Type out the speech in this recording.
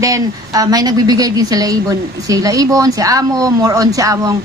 Then, may nagbibigay din sila Ibon, si Amo, more on si Amo ang